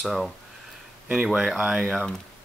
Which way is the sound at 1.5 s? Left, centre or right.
Centre.